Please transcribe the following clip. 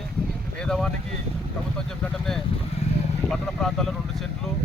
పేదవానికి ప్రభుత్వం చెప్పినట్టునే పట్టణ ప్రాంతాల్లో 2 సెంట్లు.